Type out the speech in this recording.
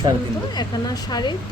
3.5। এক আনা শাড়ি।